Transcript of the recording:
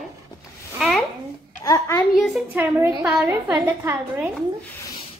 And I'm using turmeric powder for the coloring.